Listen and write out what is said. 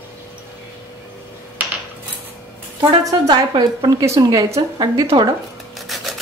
थोडंसं जायफळ पण किसून घ्यायचं, अगदी थोडं.